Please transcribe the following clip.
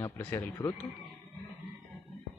Apreciar el fruto.